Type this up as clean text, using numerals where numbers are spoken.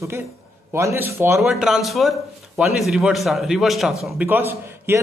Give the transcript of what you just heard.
Okay, one is forward transfer, one is reverse transfer, because here